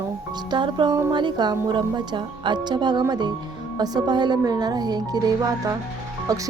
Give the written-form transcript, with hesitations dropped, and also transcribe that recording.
Star प्रवाह मालिका मुरंबाच्या आजच्या भागामध्ये असं पाहायला मिळणार आहे की रेवा आता अक्षय.